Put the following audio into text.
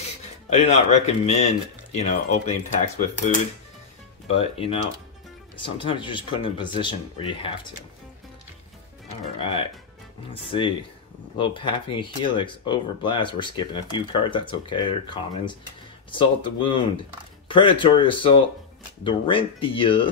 I do not recommend, you know, opening packs with food, but, you know, sometimes you're just put in a position where you have to. All right, let's see. Little Pathing Helix, Overblast. We're skipping a few cards. That's okay. They're commons. Assault the Wound. Predatory Assault. Dorinthea.